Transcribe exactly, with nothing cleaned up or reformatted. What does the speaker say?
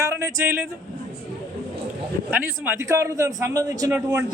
విచారణే చేయలేదు. కనీసం అధికారులు దానికి సంబంధించినటువంటి.